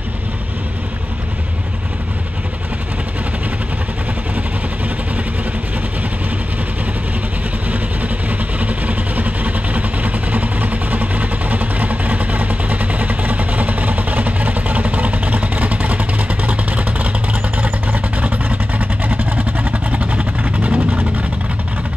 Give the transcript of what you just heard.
(no speech)